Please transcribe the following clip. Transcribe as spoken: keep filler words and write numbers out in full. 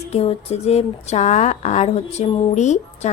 আজকে হচ্ছে যে চা আর হচ্ছে মুড়ি।